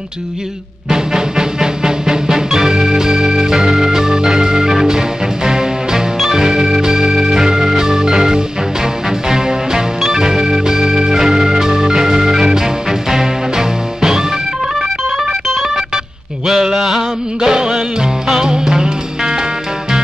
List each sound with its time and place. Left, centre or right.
0.8 s music: centre
2.5 s organ: centre
4.8 s music: right
6.3 s organ: centre
9.3 s music: centre
10.1 s organ: right
13.1 s music: centre
16.4 s a sound: centre
17.4 s music: right